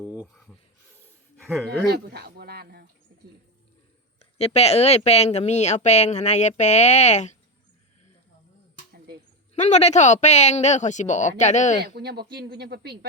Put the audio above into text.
แม่ผู้เฒ่าโบราณเฮาตะกี้ ยายแปะเอ้ยแปรงก็มีเอาแปรงหนนะยายแปะ อันเด็ก มันบ่ได้ถ่อแปรงเด้อขอยสิบอกเจ้าเด้อ กูยังบ่กินกูยังไปปิ้ง